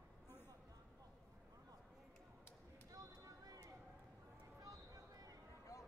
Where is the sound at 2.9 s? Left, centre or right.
Right.